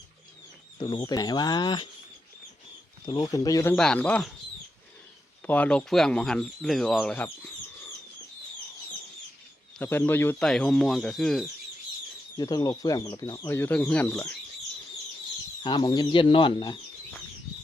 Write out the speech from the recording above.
ตูลูไปไหนวะ ตูลูขึ้นไปอยู่ทั้งบ้านบ่ พอลกเฟืองหมองหันลือออกแล้วครับ ถ้าเพิ่นบ่อยู่ใต้ห่มม่วงก็คือ อยู่เทิงลกเฟืองพุ่นล่ะพี่น้องเอ้ยอยู่เทิงเฮือนพุ่นล่ะ หาหมองเย็นๆนอนนะ